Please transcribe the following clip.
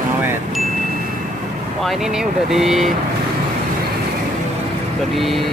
Awet. Wah, ini nih udah di.